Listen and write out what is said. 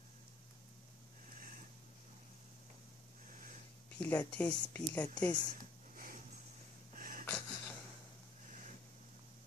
پیلاتس، پیلاتس.